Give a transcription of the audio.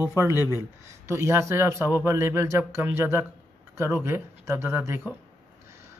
Subwoofer level, तो यहाँ से आप सबवूफर लेवल जब कम ज़्यादा करोगे तब दादा देखो।